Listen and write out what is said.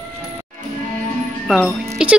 Wow, it's a